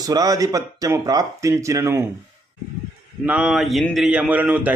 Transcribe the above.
సురాధిపత్యము ప్రాప్తించినను నా ఇంద్రియములను.